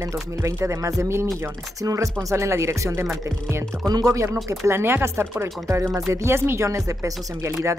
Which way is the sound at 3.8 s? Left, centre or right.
Right.